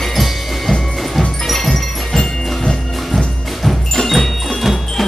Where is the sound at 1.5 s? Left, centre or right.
Centre.